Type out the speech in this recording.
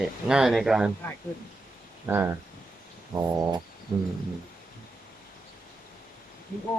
ง่ายในการ ง่ายขึ้น อ่า อ๋อ อืมอืม โอ้